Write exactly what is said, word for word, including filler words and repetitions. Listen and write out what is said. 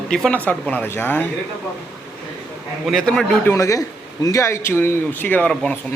டிஃபனாக சாப்பிட்டு போனா ராஜா. உனக்கு எத்தனை மணி டியூட்டி உனக்கு? இங்கே ஆயிடுச்சு, நீ சீக்கிரம் வர போன சொன்ன.